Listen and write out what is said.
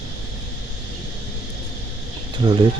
ဒီလိုလေး။